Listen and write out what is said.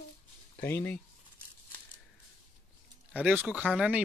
कहीं नहीं। अरे उसको खाना नहीं।